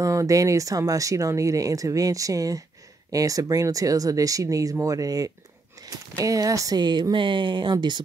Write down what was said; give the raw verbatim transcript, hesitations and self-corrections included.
Um, Danny is talking about she don't need an intervention, and Sabrina tells her that she needs more than that. And I said, man, I'm disappointed.